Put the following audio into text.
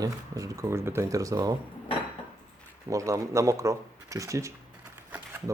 Jeżeli kogoś by to interesowało. Można na mokro czyścić.